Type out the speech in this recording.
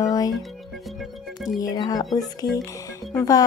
ये रहा उसकी।